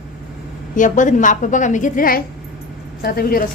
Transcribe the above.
या पद्धतीने माप बघा मी घेतलेली आहे. तर आता व्हिडिओला.